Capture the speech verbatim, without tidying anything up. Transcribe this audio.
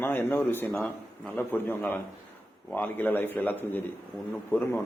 ஆனால் என்ன ஒரு விஷயம்னா, நல்லா புரிஞ்சவங்க, வாழ்க்கையில் லைஃப்பில் எல்லாத்துக்கும் சரி, ஒன்று பொறுமை.